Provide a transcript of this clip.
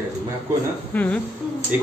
मैं आपको है ना।